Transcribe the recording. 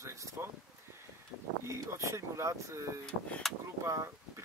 Małżeństwo. I od 7 lat grupa.